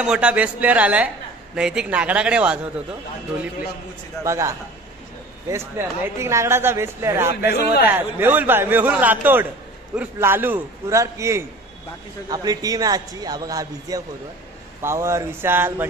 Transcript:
मोठा best player आलाय. नैतिक नागडाकडे वाजवत होतो ढोली प्ले. बघा, बेस्ट प्लेअर, नैतिक नागडाचा बेस्ट प्लेअर आहे आपल्यासोबत आहे मेहुल भाई, मेहुल राठोड उर्फ लालू कुरार किंग. आपली टीम आहे आजची. हा बघा, हा बिझी आहे फोनवर. पॉवर विशाल.